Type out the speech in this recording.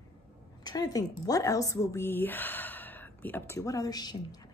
I'm trying to think, what else will we be up to? What other shenanigans?